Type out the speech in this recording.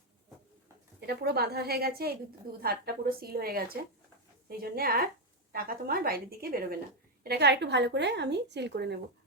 এটা পুরো বাঁধা হয়ে গেছে, এই দু ধারটা পুরো সিল হয়ে গেছে, এই জন্যে আর টাকা তোমার বাইরের দিকে বেরোবে না। এটাকে আরেকটু ভালো করে আমি সিল করে নেব।